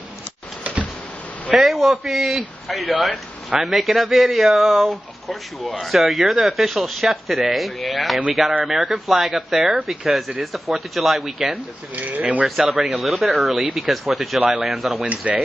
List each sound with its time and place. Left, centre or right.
1.6 s speech: centre
11.9 s speech: right
12.4 s speech: centre
15.0 s speech: right